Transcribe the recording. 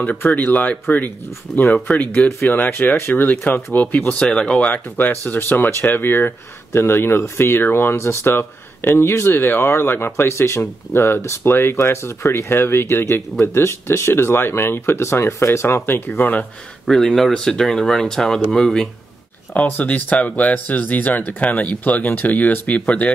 They're pretty light, pretty, you know, pretty good feeling. Actually really comfortable. People say like, oh, Activglasses are so much heavier than the, you know, the theater ones and stuff. And usually they are. Like my PlayStation display glasses are pretty heavy, but this shit is light, man. You put this on your face, I don't think you're gonna really notice it during the running time of the movie. Also, these type of glasses, these aren't the kind that you plug into a USB port. They